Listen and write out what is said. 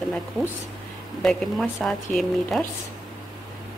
መክቡስ በግማሽ ሰዓት የሚደርስ።